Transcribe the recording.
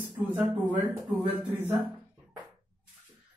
2 za 12, 12 3 za.